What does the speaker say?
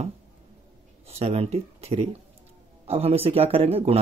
73। अब हम इसे क्या करेंगे, गुणा।